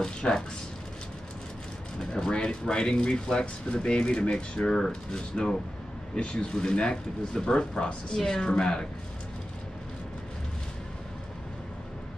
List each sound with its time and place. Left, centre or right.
0.0 s speech: centre
2.0 s speech: centre